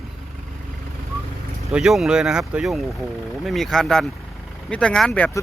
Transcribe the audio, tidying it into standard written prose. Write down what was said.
ตัวโย่งเลยนะครับ ตัวโย่งโอ้โหไม่มีคานดัน มีแต่งานแบบ